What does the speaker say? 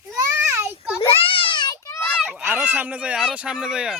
আরো সামনে যাই, আরো সামনে যাই।